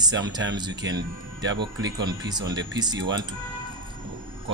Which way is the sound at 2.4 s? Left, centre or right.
Right.